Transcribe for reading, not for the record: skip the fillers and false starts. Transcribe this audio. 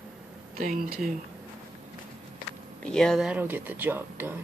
thing too. But yeah, that'll get the job done.